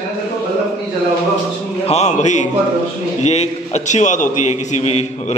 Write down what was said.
हाँ भाई, ये एक अच्छी बात होती है किसी भी।